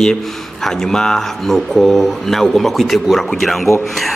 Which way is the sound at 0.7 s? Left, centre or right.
Centre.